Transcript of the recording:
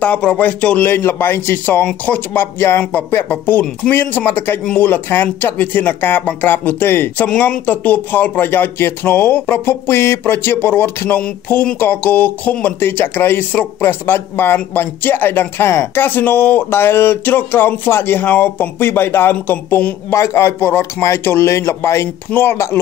ោប្រវេសន៍ចូលលេងល្បែងស៊ីសងខុសច្បាប់យ៉ាងពពាក់ពពូន គ្មានសមត្ថកិច្ចមូលដ្ឋានចាត់វិធានការបង្ក្រាបនោះទេ សំងំទទួលផលប្រយោជន៍ជាថ្នូរ។ ប្រភពពីប្រជាពលរដ្ឋក្នុងភូមិកគោ ឃុំបន្ទាយចក្រី ស្រុកព្រះស្ដេច បានបញ្ជាក់ឲ្យដឹងថា កាស៊ីណូដែលជ្រកក្រោមស្លាកយីហោ7 3ដើម កំពុងបើកឲ្យពលរដ្ឋខ្មែរចូលលេងល្បែងភ្នាល់ដាក់។